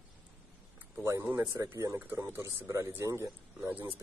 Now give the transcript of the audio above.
Была иммунная терапия, на которую мы тоже собирали деньги на один из